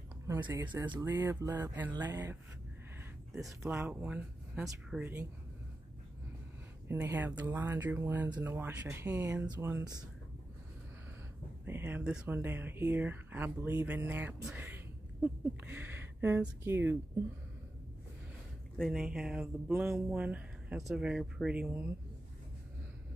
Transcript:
Let me see, it says live, love, and laugh. This flower one, that's pretty. And they have the laundry ones and the wash your hands ones. They have this one down here. I believe in naps. That's cute. Then they have the bloom one. That's a very pretty one.